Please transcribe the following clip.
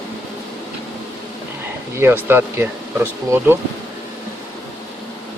Є остатки розплоду.